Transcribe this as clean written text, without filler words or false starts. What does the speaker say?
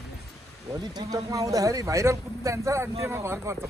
भोलि टिकटकमा आउँदाखेरि भाइरल कुन जान्छ अनि त्योमा भर पर्छ।